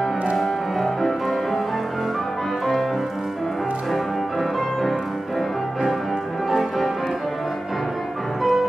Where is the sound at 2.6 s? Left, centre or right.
Centre.